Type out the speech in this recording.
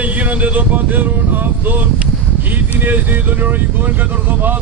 Γίνονται των πατέρων αυτών, ή την αίσθηση των ηρωικών κατορθωμάτων.